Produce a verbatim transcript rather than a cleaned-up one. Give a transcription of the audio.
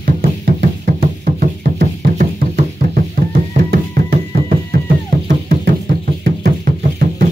(no speech)